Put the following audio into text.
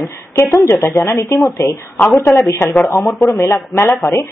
কেতন জোটা জানান, ইতিমধ্যেই আগরতলা, বিশালগড়, অমরপুর মেলাঘরে।